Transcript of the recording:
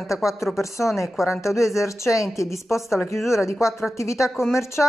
44 persone e 42 esercenti e disposta la chiusura di 4 attività commerciali.